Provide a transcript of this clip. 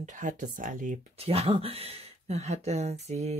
Und hat es erlebt, ja. Da hatte sie